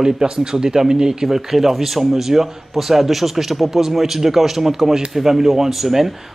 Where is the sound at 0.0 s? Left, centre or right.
Right.